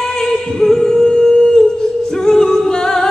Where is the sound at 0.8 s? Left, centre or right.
Centre.